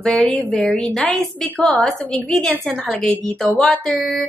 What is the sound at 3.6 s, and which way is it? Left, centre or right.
Speech, centre.